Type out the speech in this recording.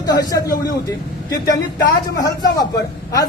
दहशत एवढी होती की त्यांनी ताजमहलचा वापर आज.